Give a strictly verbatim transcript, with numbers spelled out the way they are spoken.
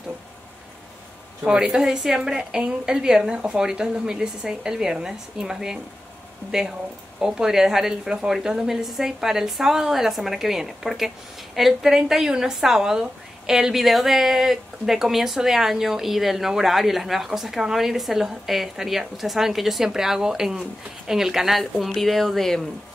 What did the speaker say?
Favoritos de diciembre en el viernes o favoritos del dos mil dieciséis el viernes, y más bien dejo, o podría dejar el, los favoritos del dos mil dieciséis para el sábado de la semana que viene, porque el treinta y uno es sábado, el video de, de comienzo de año y del nuevo horario y las nuevas cosas que van a venir se los eh, estaría, ustedes saben que yo siempre hago en, en el canal un video de,